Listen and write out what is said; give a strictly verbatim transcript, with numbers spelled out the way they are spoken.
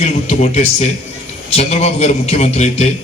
గుర్తు కొట్టేస్తే, చంద్రబాబు గారు ముఖ్యమంత్రి అయితే.